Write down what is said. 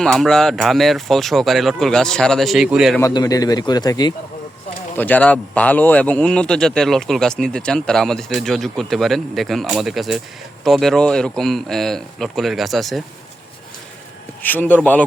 আমরা ড্রামের ফল সহকারে লটকল গাছ সারা দেশে এই কুরিয়ারের মাধ্যমে ডেলিভারি করে থাকি। তো যারা ভালো এবং উন্নত জাতের লটকল গাছ নিতে চান তারা আমাদের সাথে যোগাযোগ করতে পারেন। দেখুন আমাদের কাছে টবেরও এরকম লটকলের গাছ আছে, সুন্দর ভালো।